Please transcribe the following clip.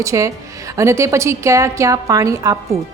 છે અને તે પછી કયા ક્યાં પાણી આપવું.